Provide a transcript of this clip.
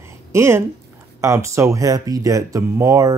And I'm so happy that Damar